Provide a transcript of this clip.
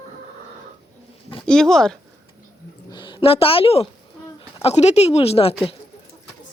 Ігор, Наталю, а куди ти їх будеш знати?